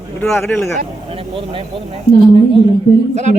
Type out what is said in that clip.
நாம் அனைவரும் பெருமிதத்தோடு.